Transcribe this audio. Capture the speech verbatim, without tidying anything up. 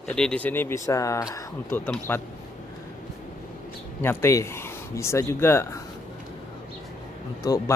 Jadi di sini bisa untuk tempat nyate, bisa juga untuk.